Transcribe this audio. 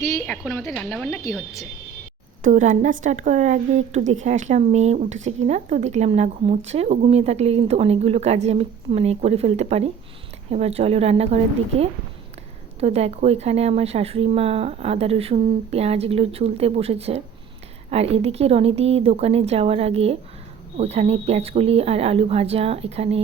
এখন আমাদের রান্নাবান্না কী হচ্ছে? তো রান্না স্টার্ট করার আগে একটু দেখে আসলাম মেয়ে উঠেছে কি না। তো দেখলাম না, ঘুমোচ্ছে। ও ঘুমিয়ে থাকলে কিন্তু অনেকগুলো কাজই আমি মানে করে ফেলতে পারি। এবার চলো রান্নাঘরের দিকে। তো দেখো এখানে আমার শাশুড়ি মা আদা রসুন পেঁয়াজ এগুলো ছুলতে বসেছে। আর এদিকে রনিদি দোকানে যাওয়ার আগে ওইখানে পেঁয়াজকলি আর আলু ভাজা এখানে।